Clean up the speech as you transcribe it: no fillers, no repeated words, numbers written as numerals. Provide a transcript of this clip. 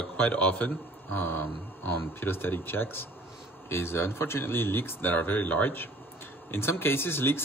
Quite often on pitot-static checks is unfortunately leaks that are very large. In some cases, leaks